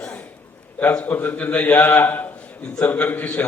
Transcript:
त्याच पद्धतीनं या इचलकरंजी शहर.